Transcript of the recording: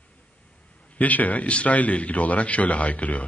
Yeşaya İsrail'le ilgili olarak şöyle haykırıyor.